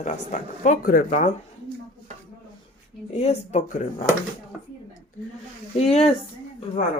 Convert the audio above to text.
Teraz tak, pokrywa. Jest pokrywa. Jest warownia.